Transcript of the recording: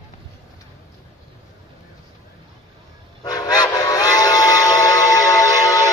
(no speech)